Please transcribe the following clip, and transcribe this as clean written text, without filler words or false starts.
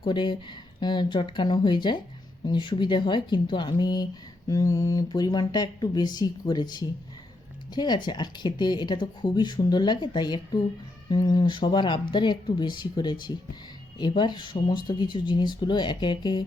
করে চটকানো হয়ে যায়, সুবিধে হয়। কিন্তু আমি পরিমাণটা একটু বেশি করেছি, ঠিক আছে। আর খেতে এটা তো খুবই সুন্দর লাগে, তাই একটু সবার আবদারে একটু বেশি করেছি। এবার সমস্ত কিছু জিনিসগুলো একে একে।